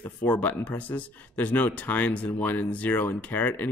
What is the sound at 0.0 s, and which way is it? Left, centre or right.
Speech, centre.